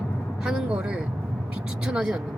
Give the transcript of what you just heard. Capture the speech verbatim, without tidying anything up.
하는 거를 비추천하진 않는다.